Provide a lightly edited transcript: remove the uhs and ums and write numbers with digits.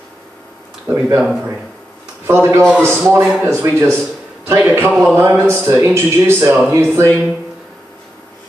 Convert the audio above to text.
Let me bow and pray. Father God, this morning, as we just take a couple of moments to introduce our new theme,